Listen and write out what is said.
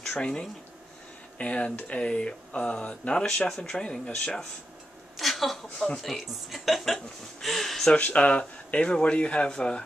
Training and a not a chef in training, a chef. Oh, please. So, Ava, what do you have?